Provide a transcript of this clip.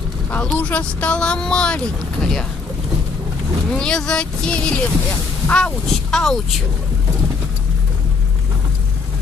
А лужа стала маленькая, незатейливая. Ауч, ауч!